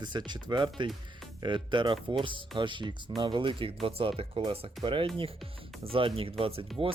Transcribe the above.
64 TerraForce HX на великих 20-х колесах передніх, задніх 28.